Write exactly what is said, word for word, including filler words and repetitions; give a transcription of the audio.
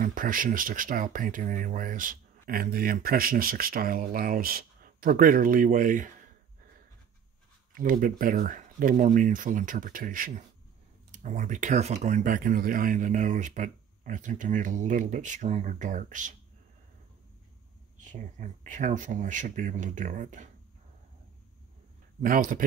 Impressionistic style painting anyways. And the Impressionistic style allows for greater leeway, a little bit better, a little more meaningful interpretation. I want to be careful going back into the eye and the nose, but I think I need a little bit stronger darks. So if I'm careful, I should be able to do it. Now with the